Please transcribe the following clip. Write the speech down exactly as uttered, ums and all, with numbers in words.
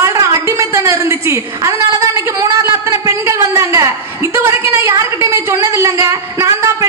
வாழ்ற அடிமைத்தனம் இருந்துச்சு. அதனாலதான் அன்னைக்கு மூணாறுல அத்தனை பெண்கள் வந்தாங்க. இது வரைக்கும் நான் யாருக்கிட்டயுமே சொன்னது இல்லைங்க, நான் தான்.